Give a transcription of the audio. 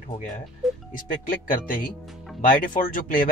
हो गया है। इस पर क्लिक करते ही बाय डिफ़ॉल्ट जो प्लेबैक।